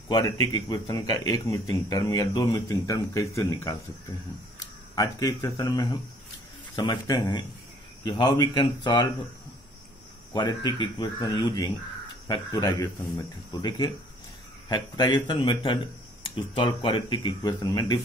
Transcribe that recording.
Quadratic equation का एक missing term या दो मिसिंग टर्म कैसे निकाल सकते हैं। आज के इस सेशन में हम समझते हैं कि how we can solve quadratic equation using factorization method. तो देखिए, factorization method to solve quadratic equation में।